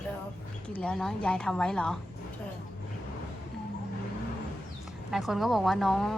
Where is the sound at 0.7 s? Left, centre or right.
Centre.